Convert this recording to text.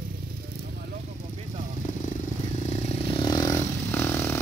Está más loco, compita.